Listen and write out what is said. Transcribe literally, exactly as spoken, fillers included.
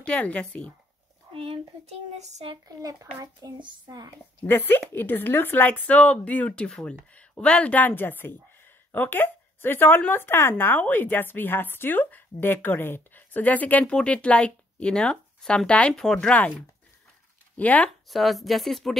Tell Jessie. I am putting the circular part inside. Jessie, it is looks like so beautiful. Well done, Jessie. Okay, so it's almost done. Now we just we has to decorate. So Jessie can put it like, you know, sometime for dry. Yeah, so Jessie's putting.